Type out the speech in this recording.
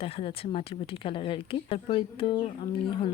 দেখা যাচ্ছে, মাটি মাটি কালার আর কি। তারপরে তো আমি হলো।